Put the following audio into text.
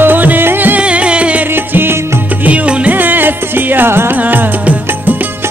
رچیت یونس چیا۔